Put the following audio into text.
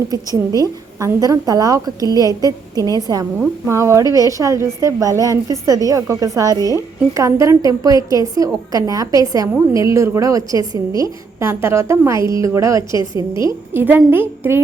అనిపించింది. అందరం తలా ఒక కిల్లి అయితే తినేసాము. మా వాడి వేషాలు చూస్తే భలే అనిపిస్తుంది ఒక్కొక్కసారి. ఇంకా అందరం టెంపో ఎక్కేసి ఒక్క నాప్ వేసాము. నెల్లూరు కూడా వచ్చేసింది. దాని తర్వాత మా ఇల్లు కూడా వచ్చేసింది. ఇదండి 3.